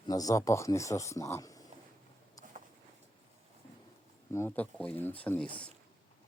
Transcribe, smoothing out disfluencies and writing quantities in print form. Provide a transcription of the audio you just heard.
На запах не сосна. Ну, такой, ну це низ.